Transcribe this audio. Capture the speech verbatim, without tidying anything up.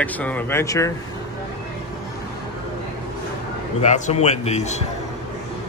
Excellent adventure without some Wendy's.